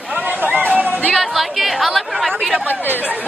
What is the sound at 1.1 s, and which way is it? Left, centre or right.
Speech, centre.